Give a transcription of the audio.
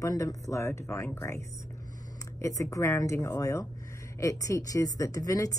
Abundant flow of divine grace. It's a grounding oil. It teaches that divinity